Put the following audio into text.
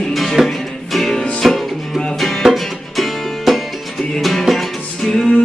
And it feels so rough. Didn't have to stoop.